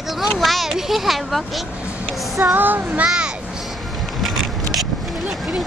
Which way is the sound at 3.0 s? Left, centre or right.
Centre.